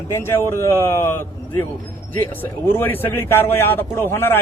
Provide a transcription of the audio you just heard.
त्यांच्यावर जे उर्वरित सगळी कारवाई आता पुढे होणार आहे.